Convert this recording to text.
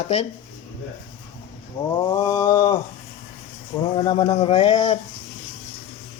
Natin. Oh, puno na naman ng ref.